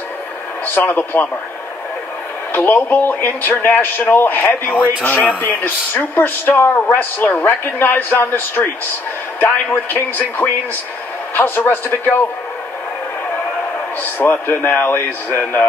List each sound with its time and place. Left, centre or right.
0.7 s speech: left
2.5 s speech: left
6.1 s speech: left
14.1 s speech: left